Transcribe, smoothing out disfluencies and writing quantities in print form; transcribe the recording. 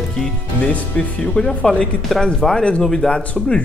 Aqui nesse perfil que eu já falei que traz várias novidades sobre os